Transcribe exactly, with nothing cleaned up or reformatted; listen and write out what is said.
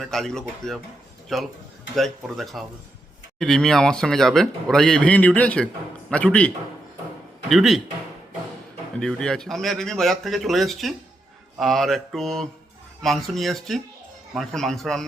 কাজগুলো করতে যাবো। চল যাই, পরে দেখা হবে। রিমি আমার সঙ্গে যাবে। ওরা কি ইভিনিং ডিউটি আছে না ছুটি? ডিউটি ডিউটি আছে। আমি আর রিমি বাজার থেকে চলে এসেছি, আর একটু মাংস নিয়ে এসেছি, মাংস মাংস রান্না।